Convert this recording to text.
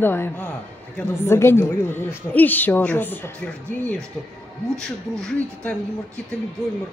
Давай. Так я давно Загони. Это говорил, говорю, что еще еще раз. Одно подтверждение, что лучше дружить, там, какие-то любовь,